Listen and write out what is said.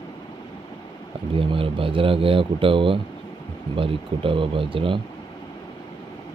अभी हमारा बाजरा गया कुटा हुआ, बारीक कुटा हुआ बाजरा।